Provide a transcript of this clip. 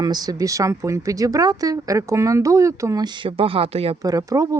Собі шампунь підібрати. Рекомендую, тому що багато я перепробувала.